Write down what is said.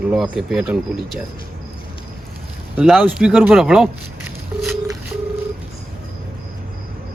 લો કે પેટર્ન ભૂલી ગયા. લાઉડ સ્પીકર ઉપર હભળો.